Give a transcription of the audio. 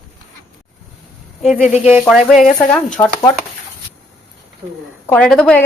এই যে এদিকে কড়াই বয়ে গেছে গা, ঝটপট কড়াইটা তো বয়ে।